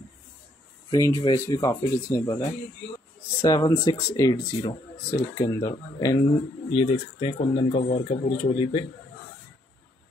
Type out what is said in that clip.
Range wise भी काफ़ी reasonable है। 7680 सिल्क के अंदर। एंड ये देख सकते हैं कुंदन का वर्क है पूरी चोली पे।